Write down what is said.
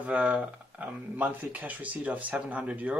A monthly cash receipt of 700 euro.